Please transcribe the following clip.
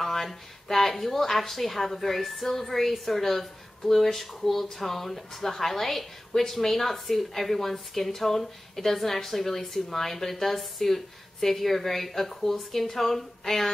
On, that you will actually have a very silvery sort of bluish cool tone to the highlight, which may not suit everyone's skin tone. It doesn't actually really suit mine, but it does suit, say, if you're a cool skin tone.